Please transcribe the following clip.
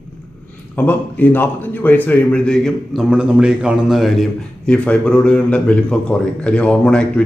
അപ്പം ഈ 45 വയസ്സ് കഴിയുമ്പോഴത്തേക്കും നമ്മൾ ഈ കാണുന്ന കാര്യം, ഈ ഫൈബ്രോയിഡുകളുടെ വലിപ്പം കുറയും. കാര്യം ഹോർമോൺ ആക്ടിവിറ്റി.